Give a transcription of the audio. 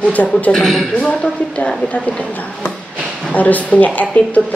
Puja-puja zaman dulu atau tidak, kita tidak tahu. Harus punya attitude.